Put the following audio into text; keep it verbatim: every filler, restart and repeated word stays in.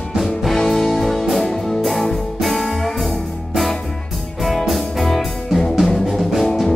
(no speech)